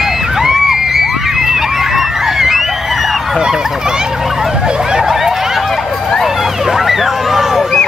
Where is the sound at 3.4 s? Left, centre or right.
Centre.